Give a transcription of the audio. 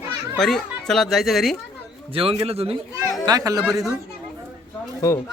परी, चला जायचं घरी. जेवण केलं तुम्ही? काय खाल्लं परी तू? हो.